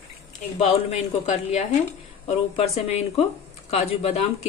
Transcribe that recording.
एक बाउल में इनको कर लिया है और ऊपर से मैं इनको काजू बादाम।